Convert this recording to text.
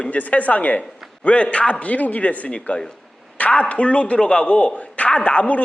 이제 세상에. 왜? 다 미륵이 됐으니까요. 다 돌로 들어가고 다 나무로.